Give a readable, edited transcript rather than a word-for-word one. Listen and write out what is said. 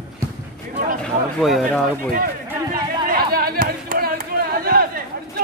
അവിടെ പോയി, ഒരാൾ പോയി.